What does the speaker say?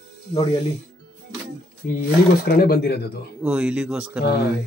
ನೋಡಿ ಅಲ್ಲಿ ಈ ಎಲಿಗೋಸ್ಕರನೇ ಬಂದಿರೋದು ಅದು. ಓ, ಇಲಿಗೋಸ್ಕರ.